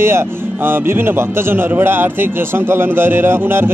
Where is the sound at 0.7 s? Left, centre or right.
Right.